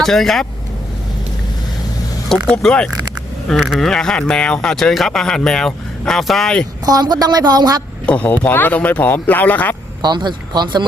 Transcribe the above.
เชิญครับ กรุบกรุบด้วย อือหืออาหารแมวเชิญครับ อาหารแมวเอาทราย พร้อมก็ต้องไม่พร้อมครับ โอ้โหพร้อมก็ต้องไม่พร้อมเราละครับ พร้อมพร้อมเสมอ